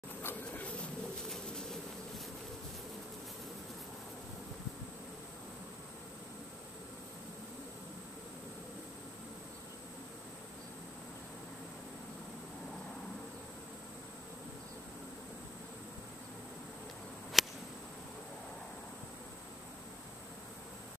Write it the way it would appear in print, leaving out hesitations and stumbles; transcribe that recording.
(no speech)